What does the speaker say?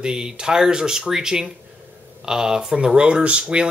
The tires are screeching from the rotors squealing.